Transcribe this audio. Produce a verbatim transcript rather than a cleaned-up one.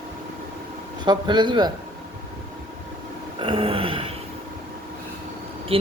সব ফেলে দিবা? কি?